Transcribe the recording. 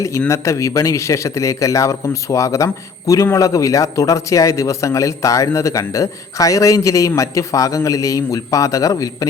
ഇന്നത്തെ വിപണി വിശേഷത്തിലേക്ക് എല്ലാവർക്കും സ്വാഗതം. കുരുമുളക് വില തുടർച്ചയായ ദിവസങ്ങളിൽ താഴ്ന്നത് കണ്ട് ഹൈറേഞ്ചിലെയും മറ്റ് ഭാഗങ്ങളിലെയും ഉൽപ്പാദകർ വിൽപ്പന.